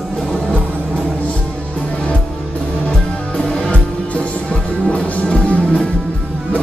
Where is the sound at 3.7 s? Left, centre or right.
Left.